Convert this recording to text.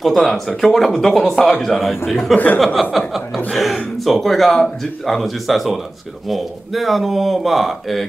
ことなんですよ。協力どこの騒ぎじゃないっていう。そう、これが実際そうなんですけども。で、まあ、